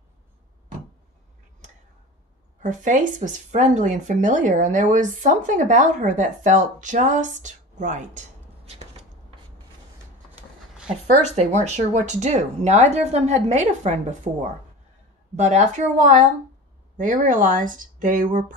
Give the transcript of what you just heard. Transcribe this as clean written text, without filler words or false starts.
Her face was friendly and familiar, and there was something about her that felt just right. At first, they weren't sure what to do. Neither of them had made a friend before. But after a while, they realized they were